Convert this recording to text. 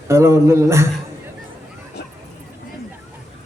அதெல்லாம் ஒன்றும் இல்லை.